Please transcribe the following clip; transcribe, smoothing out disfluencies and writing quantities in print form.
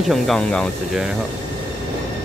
香港港时间好。